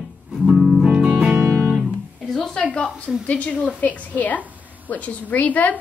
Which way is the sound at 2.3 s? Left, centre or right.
Centre.